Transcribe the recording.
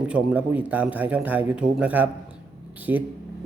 ชมและผู้ติดตามทางช่องทาง YouTube นะครับ คิด